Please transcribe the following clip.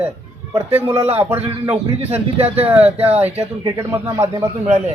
प्रत्येक मुलाला ऑपॉर्च्युनिटी, नोकरीची संधी त्या त्या ह्याच्यातून, क्रिकेटमधनं माध्यमातून मिळाली आहे.